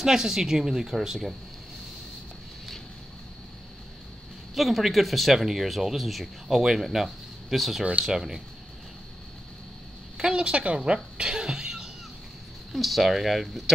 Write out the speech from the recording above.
It's nice to see Jamie Lee Curtis again. Looking pretty good for 70 years old, isn't she? Oh, wait a minute. No. This is her at 70. Kind of looks like a reptile. I'm sorry. I